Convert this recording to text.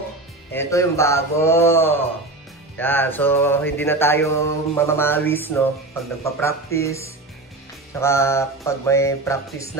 Ito yung bago. Yan, so hindi na tayo mamamawis, no, pag nagpa-practice. Saka pag may practice.